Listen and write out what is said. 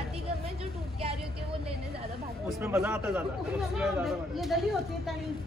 में जो टूट के आ रही होती है वो लेने ज्यादा भागते। उसमें मजा आता है ज्यादा। ये डली होती है तनी।